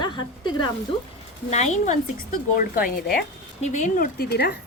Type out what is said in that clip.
10 ಗ್ರಾಮ್ದು 916 gold coin ಇದೆ. ನೀವೇನು ನೋಡ್ತಿದ್ದೀರಾ?